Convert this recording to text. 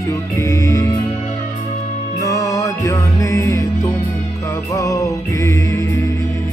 चुकी, ना जाने तुम कब आओगे।